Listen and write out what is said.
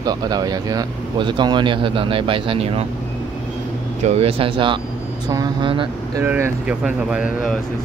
到二大卫亚学生，我是刚刚联合党的113年喽。9月30号，从安河南16点19分，首拍的24。